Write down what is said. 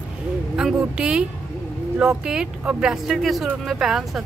अंगूठी, लॉकेट और ब्रेसलेट के स्वरूप में पहन सकते।